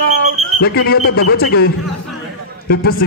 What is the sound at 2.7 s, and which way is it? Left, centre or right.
Speech, left.